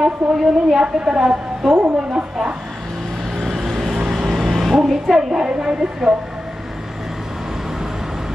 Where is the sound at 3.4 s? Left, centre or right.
Centre.